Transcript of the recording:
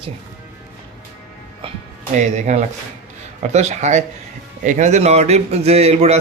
এই যে এখানে লাগছে, অর্থাৎ হাই এখানে যে নটিভ যে এলবোটা।